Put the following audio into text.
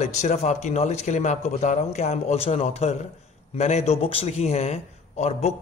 सिर्फ आपकी नॉलेज के लिए मैं आपको बता रहा हूं कि I am also an author. मैंने 2 बुक्स लिखी हैं और बुक।